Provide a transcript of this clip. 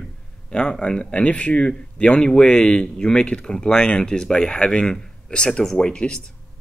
Yeah, and if you, the only way you make it compliant is by having a set of whitelists.